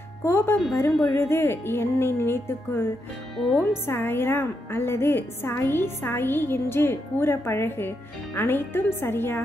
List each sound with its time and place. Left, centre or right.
0.2 s speech: left
3.3 s speech: centre
3.7 s a woman's voice: left